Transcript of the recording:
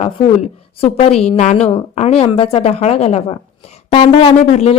फूल, सुपारी, नाणं आणि आंब्याचा डहाळा घालावा. तांदळाने भरलेले.